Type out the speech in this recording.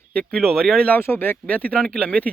1 kilo વરિયાળી લાવશો, 2થી 3 kilo મેથી.